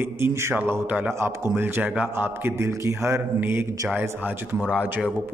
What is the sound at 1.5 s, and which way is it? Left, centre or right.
A man's voice, right.